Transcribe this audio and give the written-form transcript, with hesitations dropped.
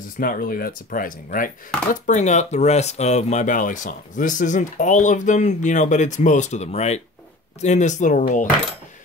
It's not really that surprising, right? Let's bring up the rest of my Balisongs. This isn't all of them, you know, but it's most of them, right? It's in this little roll here.